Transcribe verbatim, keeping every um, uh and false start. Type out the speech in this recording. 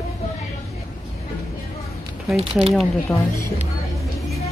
推车用的东西。